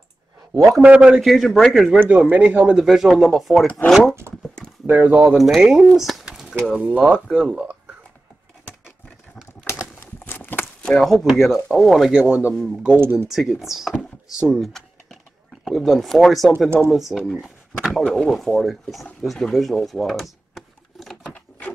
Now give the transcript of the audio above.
Welcome everybody to Cajun Breakers. We're doing Mini Helmet Divisional number 44. There's all the names. Good luck, good luck. Yeah, I hope we get I want to get one of them golden tickets soon. We've done 40-something helmets and probably over 40, because this divisionals wise.